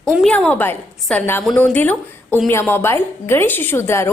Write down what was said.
Umiya mobile. સરનામું નોંધી લો: Umiya mobile, Ganesh શુદ્રા.